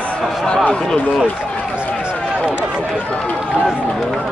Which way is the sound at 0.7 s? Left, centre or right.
Centre.